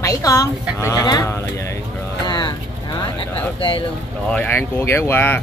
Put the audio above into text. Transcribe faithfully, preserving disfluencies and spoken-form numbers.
Bảy con. À, là vậy rồi. À, đó, rất là ok luôn. Rồi ăn cua ghé qua.